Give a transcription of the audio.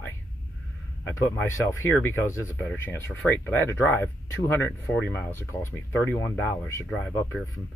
I put myself here because it's a better chance for freight. But I had to drive 240 miles. It cost me $31 to drive up here from